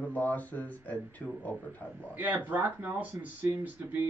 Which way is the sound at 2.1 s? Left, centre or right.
Right.